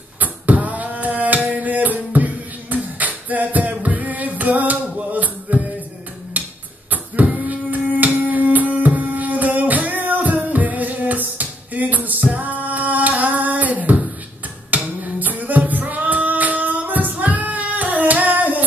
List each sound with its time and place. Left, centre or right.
0.2 s music: right
6.4 s tick-tock: right
6.9 s a sound: right
8.0 s music: right
15.1 s female singing: right